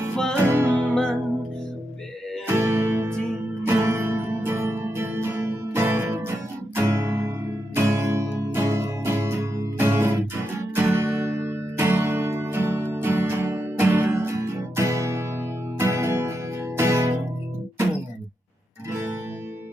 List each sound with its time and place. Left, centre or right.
0.3 s music: right
0.8 s music: centre
2.5 s music: right
6.7 s guitar: right
7.9 s music: right
18.9 s music: right